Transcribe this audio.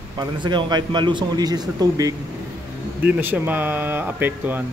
Para na sa ganun, kahit malusong uli siya sa tubig, di na siya maapektuhan.